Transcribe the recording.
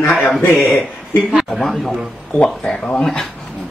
นะแอมเวย์ ผมว่าอ้วกแตกแล้วมั้งเนี่ย